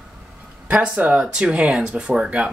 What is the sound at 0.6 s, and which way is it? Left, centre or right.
Speech, right.